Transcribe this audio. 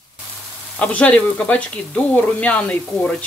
Обжариваю кабачки до румяной корочки.